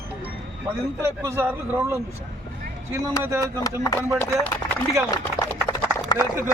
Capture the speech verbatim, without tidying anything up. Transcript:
పదింతలు ఎక్కువ సార్లు గ్రౌండ్లో చూసాను. చిన్న అయితే చిన్న చిన్న పని పడితే ఇంటికి వెళ్ళాం డైరెక్ట్.